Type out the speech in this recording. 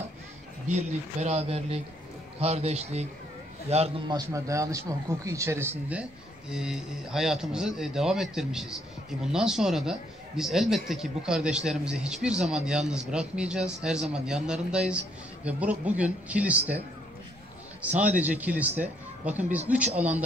Birlik, beraberlik, kardeşlik, yardımlaşma, dayanışma hukuku içerisinde hayatımızı devam ettirmişiz. Bundan sonra da biz elbette ki bu kardeşlerimizi hiçbir zaman yalnız bırakmayacağız. Her zaman yanlarındayız ve bugün Kilis'te, sadece Kilis'te, bakın biz 3 alanda